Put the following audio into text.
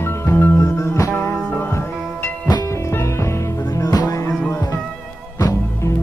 With another man's wife. With another man's wife.